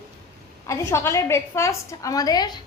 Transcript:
আজকে সকালের ব্রেকফাস্ট আমাদের।